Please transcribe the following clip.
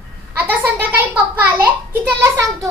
आता संध्याकाळी पप्पा आले की त्यांना सांगतो.